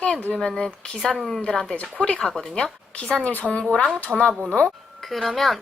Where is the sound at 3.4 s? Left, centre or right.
Left.